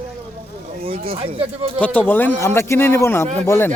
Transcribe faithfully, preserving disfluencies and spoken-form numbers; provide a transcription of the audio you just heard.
কত বলেন, আমরা কিনে নিব না, আপনি বলেন।